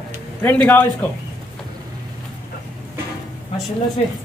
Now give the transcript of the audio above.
Print दिखाओ इसको माशाल्लाह से।